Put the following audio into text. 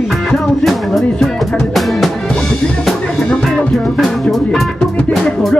相信我能力，虽然还是只有你觉得不对，可能被动全不求解，动一点点好热。